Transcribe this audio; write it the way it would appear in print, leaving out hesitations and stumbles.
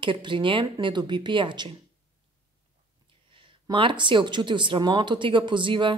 Ker pri njem ne dobi pijače. Marks je občutil sramoto tega poziva.